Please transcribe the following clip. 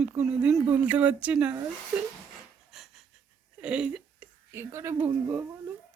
কোনোদিন বলতে পারছি না, এই কী করে বলবো বলো?